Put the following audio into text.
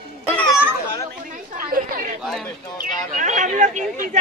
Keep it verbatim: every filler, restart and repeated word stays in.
हम लोग।